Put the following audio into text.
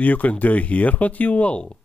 You can do here what you will.